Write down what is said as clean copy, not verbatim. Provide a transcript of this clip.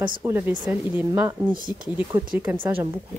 Passe au lave-vaisselle, il est magnifique, il est côtelé comme ça, j'aime beaucoup.